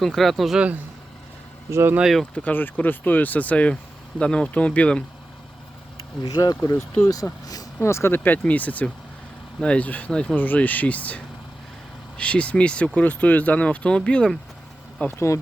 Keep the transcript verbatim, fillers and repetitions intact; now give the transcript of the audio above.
Конкретно вже, вже нею, як то кажуть, користуюся цією даним автомобілем. Вже користуюся. Можна сказати, п'ять місяців. Навіть, навіть може вже і шість. шість місяців користуюсь даним автомобілем. Автомобіль.